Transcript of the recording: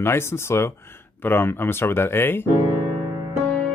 Nice and slow, but I'm gonna start with that A.